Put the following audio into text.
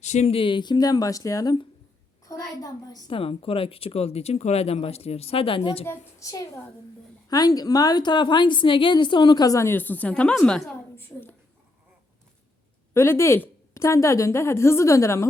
Şimdi kimden başlayalım? Koray'dan başla. Tamam, Koray küçük olduğu için Koray'dan başlıyoruz. Hadi anneciğim. Dönder, çevir abim böyle. Hangi mavi taraf hangisine gelirse onu kazanıyorsun sen, tamam mı? Çevir abim şöyle. Öyle değil. Bir tane daha dönder. Hadi hızlı dönder ama.